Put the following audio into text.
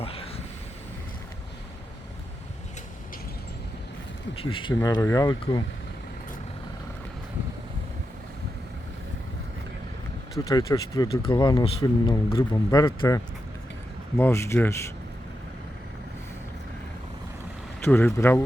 Oczywiście na Royalku. Tutaj też produkowano słynną grubą Bertę, moździerz, który brał